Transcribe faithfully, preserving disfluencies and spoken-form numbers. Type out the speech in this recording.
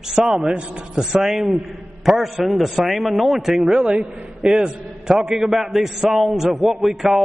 psalmist, the same person, the same anointing really, is talking about these songs of what we call